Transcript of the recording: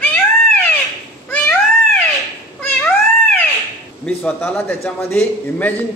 मी स्वतःला त्याच्यामध्ये इमॅजिन.